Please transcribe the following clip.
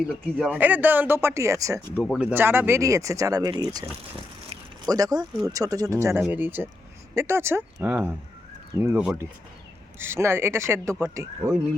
কি জামা? এটা দোপাটি আছে। দোপাটি। চারা বেরিয়েছে, চারা বেরিয়েছে। ওই দেখো, ছোট ছোট চারা বেরিয়েছে, দেখতে পাচ্ছ? হ্যাঁ, নীল দোপাটি। না, এটা সেদ্ধ পাটি। ওই নীল।